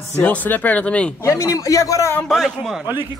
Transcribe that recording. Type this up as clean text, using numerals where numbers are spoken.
Nossa, olha a perna também. E a mini... E agora a bike, mano? Olha aqui.